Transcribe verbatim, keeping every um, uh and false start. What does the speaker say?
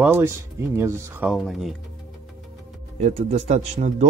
и не засыхало на ней. Это достаточно долго.